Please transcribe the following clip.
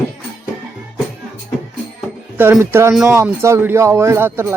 तर मित्रांनो, आमचा व्हिडिओ आवडला तर.